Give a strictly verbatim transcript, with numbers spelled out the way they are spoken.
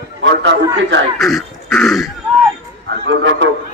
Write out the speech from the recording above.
বলটা উঠে যায় আর গোলরক্ষক।